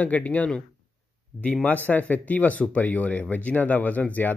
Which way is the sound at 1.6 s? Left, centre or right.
Left.